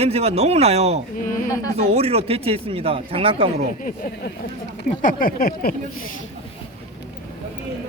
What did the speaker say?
냄새가 너무 나요. 그래서 오리로 대체했습니다. 장난감으로.